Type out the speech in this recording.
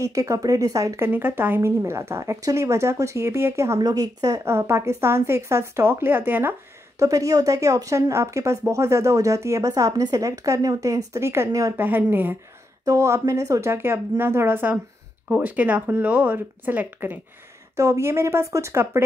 ईद के कपड़े डिसाइड करने का टाइम ही नहीं मिला था। एक्चुअली वजह कुछ ये भी है कि हम लोग एक पाकिस्तान से एक साथ स्टॉक ले आते हैं ना, तो फिर ये होता है कि ऑप्शन आपके पास बहुत ज़्यादा हो जाती है, बस आपने सेलेक्ट करने होते हैं, इस्त्री करने और पहनने हैं। तो अब मैंने सोचा कि अब ना थोड़ा सा होश के नाखून लो और सेलेक्ट करें। तो अब ये मेरे पास कुछ कपड़े।